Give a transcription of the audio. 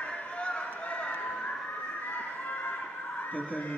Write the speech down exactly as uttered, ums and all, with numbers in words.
Татами.